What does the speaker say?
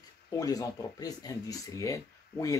Ou les entreprises industrielles.